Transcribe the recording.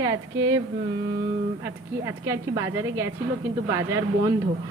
আজকে আর কি বাজারে গেছিলো, কিন্তু বাজার বন্ধ।